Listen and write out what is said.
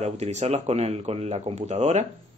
utilizarlas con la computadora.